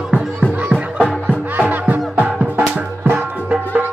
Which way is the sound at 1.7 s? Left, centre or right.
Right.